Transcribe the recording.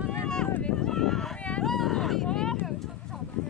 Kom igjen.